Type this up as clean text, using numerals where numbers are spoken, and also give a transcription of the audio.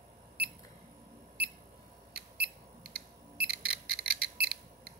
(no speech)